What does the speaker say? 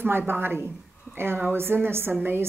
My body, and I was in this amazing